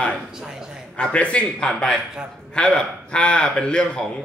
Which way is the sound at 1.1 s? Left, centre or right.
Centre.